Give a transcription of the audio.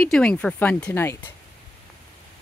Doing for fun tonight?